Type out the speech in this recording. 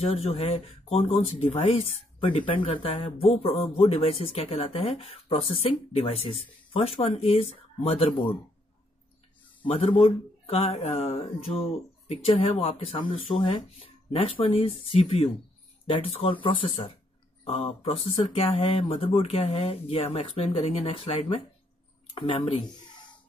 जो है कौन कौन सी डिवाइस पर डिपेंड करता है, वो डिवाइसेस क्या कहलाते हैं, processing devices. First one is motherboard. Motherboard का जो पिक्चर है वो आपके सामने शो है। Next one is CPU, that is called processor. Processor क्या है, मदरबोर्ड क्या है, ये हम एक्सप्लेन करेंगे नेक्स्ट स्लाइड में। मेमोरी।